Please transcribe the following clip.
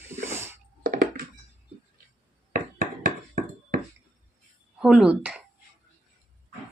হলুদ।